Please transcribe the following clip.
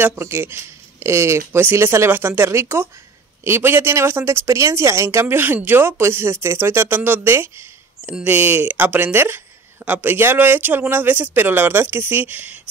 Porque pues sí le sale bastante rico y pues ya tiene bastante experiencia. En cambio yo pues estoy tratando de aprender. Ya lo he hecho algunas veces, pero la verdad es que sí.